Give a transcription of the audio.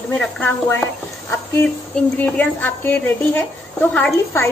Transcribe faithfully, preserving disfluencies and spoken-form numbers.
में रखा हुआ है, आपके इंग्रेडिएंट्स आपके रेडी है, तो हार्डली फाइव।